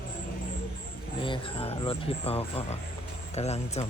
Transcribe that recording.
นี่ค่ะ รถพี่เปาก็กำลังจะ